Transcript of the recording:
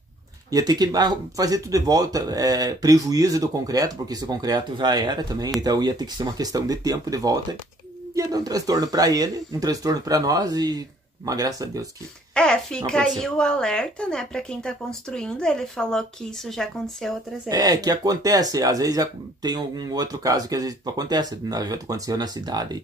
Ia ter que fazer tudo de volta, prejuízo do concreto, porque esse concreto já era também. Então ia ter que ser uma questão de tempo de volta. Ia dar um transtorno para ele, um transtorno para nós e uma graças a Deus que É, fica aí o alerta, né, pra quem tá construindo. Ele falou que isso já aconteceu outras vezes. É, que acontece. Às vezes tem algum outro caso que às vezes acontece, já aconteceu na cidade.